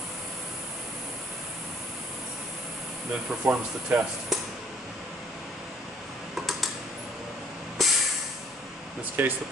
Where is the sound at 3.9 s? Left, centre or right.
Right.